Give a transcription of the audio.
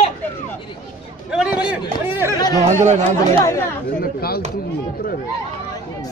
No, on the line, on the line.